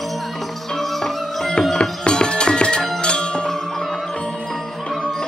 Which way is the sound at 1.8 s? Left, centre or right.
Left.